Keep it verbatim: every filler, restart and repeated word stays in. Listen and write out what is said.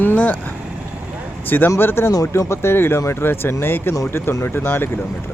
ഇന്ന് ചിദംബരത്തിന് നൂറ്റി മുപ്പത്തേഴ് കിലോമീറ്റർ, ചെന്നൈക്ക് നൂറ്റി തൊണ്ണൂറ്റി നാല് കിലോമീറ്റർ.